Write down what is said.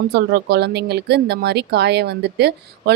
சொல்கிற குழந்தைங்களுக்கு இந்த மாதிரி காயை வந்துட்டு.